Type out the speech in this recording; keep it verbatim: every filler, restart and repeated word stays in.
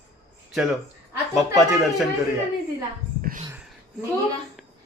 चलो, बाप्पाचे दर्शन करूया. तिला. निधीला.